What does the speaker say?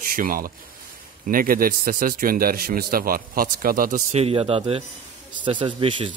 Kişi malı. Nə qədər istəsəz göndərişimiz də var. Paçkadadır, seriyadadır. İstəsəz 500.